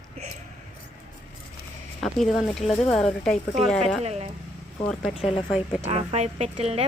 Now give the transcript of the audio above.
അപ്പോൾ ഇത് വന്നിട്ടുള്ളത് വേറൊരു ടൈപ്പ് ടിയാര. 4 പെറ്റലല്ല, 5 പെറ്റലാണ്. 5 പെറ്റലിന്റെ.